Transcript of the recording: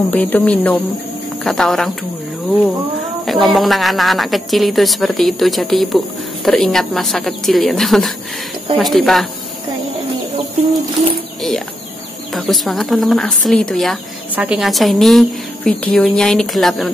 Ngombe itu minum, kata orang dulu. Kayak ngomong nang anak-anak kecil itu seperti itu. Jadi ibu teringat masa kecil ya teman-teman. Mas Dipa. Kayak ini Upin Ipin. Iya. Bagus banget teman-teman, asli itu ya. Saking aja ini videonya ini gelap teman-teman.